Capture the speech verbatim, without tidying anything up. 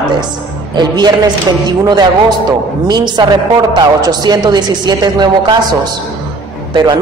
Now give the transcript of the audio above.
El viernes veintiuno de agosto, MINSA reporta ochocientos diecisiete nuevos casos, pero